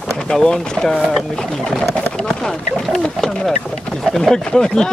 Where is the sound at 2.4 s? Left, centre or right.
Centre.